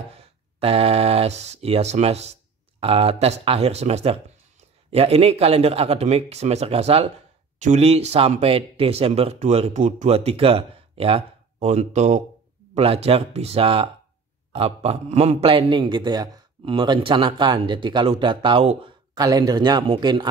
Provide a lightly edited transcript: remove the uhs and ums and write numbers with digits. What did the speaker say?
Tes ya semester, tes akhir semester. Ya, ini kalender akademik semester gasal Juli sampai Desember 2023 ya. Untuk pelajar bisa memplanning gitu ya, merencanakan. Jadi kalau udah tahu kalendernya mungkin.